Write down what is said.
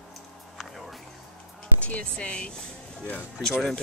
Priority. TSA. Yeah. Jordan.